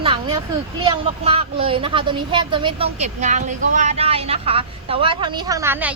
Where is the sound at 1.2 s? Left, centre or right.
Centre.